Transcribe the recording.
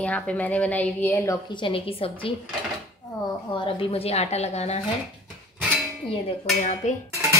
यहाँ पे मैंने बनाई हुई है लौकी चने की सब्जी और अभी मुझे आटा लगाना है। ये देखो यहाँ पे।